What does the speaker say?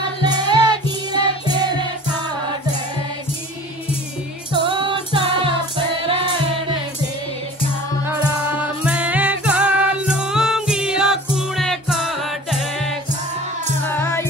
लेगी रे फिर काटेगी तो साप रहन दे। मैं गालूंगी कुण काटेगा।